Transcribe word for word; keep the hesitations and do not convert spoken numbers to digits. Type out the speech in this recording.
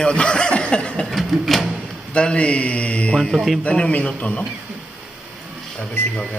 ¿No? Dale. ¿Cuánto tiempo? Dale un minuto, ¿no? A ver si lo agarro.